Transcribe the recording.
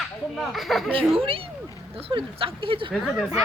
손나. 규리. 너 소리 좀 작게 해줘. 됐어 됐어.